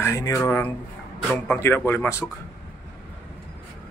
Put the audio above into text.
Nah, ini ruang penumpang tidak boleh masuk.